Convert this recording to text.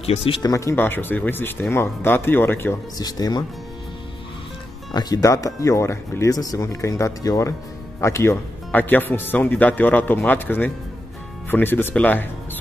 Aqui, o sistema aqui embaixo, ó. Vocês vão em sistema, ó, data e hora aqui, ó, sistema. Aqui, data e hora, beleza? Vocês vão clicar em data e hora. Aqui, ó, aqui a função de data e hora automáticas, né? Fornecidas pela